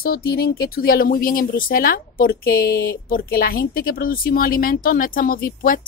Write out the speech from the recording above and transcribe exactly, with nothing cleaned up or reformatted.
Tienen que estudiarlo muy bien en Bruselas porque, porque la gente que producimos alimentos no estamos dispuestos.